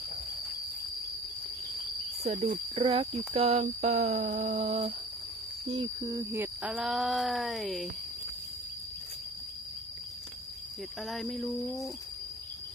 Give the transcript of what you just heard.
สะดุดรักอยู่กลางป่า นี่คือเห็ดอะไร เห็ดอะไรไม่รู้